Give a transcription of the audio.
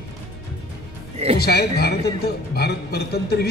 तो शायद भारत परतंत्र।